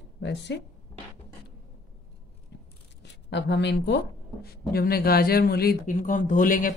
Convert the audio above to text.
वैसे। अब हम इनको, जो हमने गाजर मूली, इनको हम धो लेंगे।